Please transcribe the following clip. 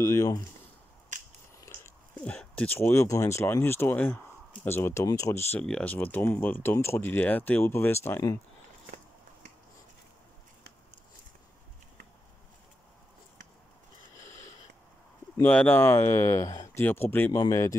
Jo. De troede jo på hans løgnhistorie. Altså, hvor dumme tror de selv, altså, hvor dumme tror de, de er derude på Vestegnen. Nu er der de her problemer med de